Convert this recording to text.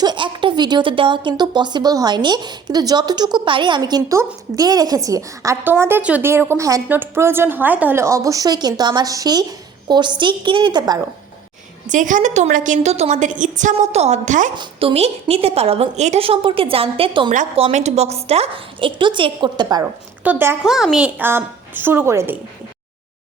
একটা ভিডিওতে দেওয়া কিন্তু পসিবল হয়নি, কিন্তু যতটুকু পারি আমি কিন্তু দিয়ে রেখেছি। আর তোমাদের যদি এরকম হ্যান্ড নোট প্রয়োজন হয়, তাহলে অবশ্যই কিন্তু আমার সেই কোর্সটি কিনে নিতে পারো, যেখানে তোমরা কিন্তু তোমাদের ইচ্ছা মতো অধ্যায় তুমি নিতে পারো এবং এটা সম্পর্কে জানতে তোমরা কমেন্ট বক্সটা একটু চেক করতে পারো। তো দেখো, আমি শুরু করে দিই।